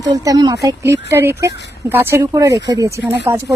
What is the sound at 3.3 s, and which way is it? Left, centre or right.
Speech, right.